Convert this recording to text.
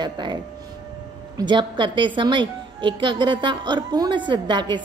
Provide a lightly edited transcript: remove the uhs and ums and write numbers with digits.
जाता है। जप करते समय एकाग्रता और पूर्ण श्रद्धा के।